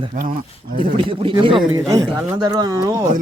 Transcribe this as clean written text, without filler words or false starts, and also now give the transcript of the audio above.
வேணாம் வேணாம். இது புடி, இது புடி. அதெல்லாம் தருவாங்க.